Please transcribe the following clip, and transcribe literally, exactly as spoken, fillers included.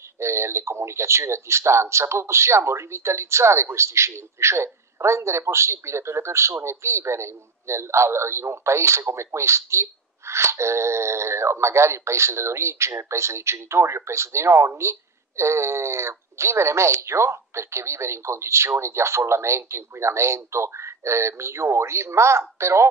eh, le comunicazioni a distanza, possiamo rivitalizzare questi centri, cioè rendere possibile per le persone vivere in, nel, in un paese come questi, eh, magari il paese dell'origine, il paese dei genitori, il paese dei nonni, eh, vivere meglio, perché vivere in condizioni di affollamento, inquinamento eh, migliori, ma però